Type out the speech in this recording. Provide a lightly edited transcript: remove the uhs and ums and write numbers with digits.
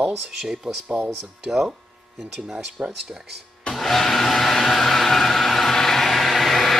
Shapeless balls of dough into nice breadsticks.